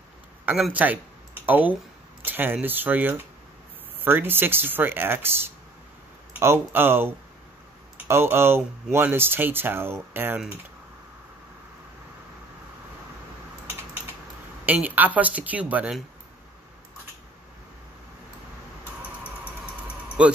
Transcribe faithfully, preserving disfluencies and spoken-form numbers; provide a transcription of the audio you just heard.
I'm gonna type O ten is for your, thirty-six is for X, O O, O O one is Tato, and and I press the Q button. Well,